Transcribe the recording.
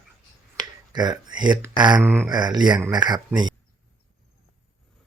ก็เฮ็ดอ่างเลี้ยงนะครับนี่